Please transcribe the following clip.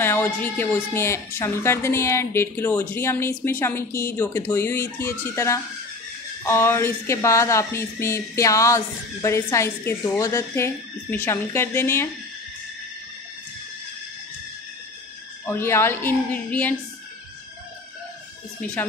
ओजरी के वो इसमें शामिल कर देने हैं। 1.5 किलो ओजरी हमने इसमें शामिल की जो कि धोई हुई थी अच्छी तरह। और इसके बाद आपने इसमें प्याज बड़े साइज़ के 2 अदद थे इसमें शामिल कर देने हैं। और ये ऑल इंग्रेडिएंट्स इसमें शामिल।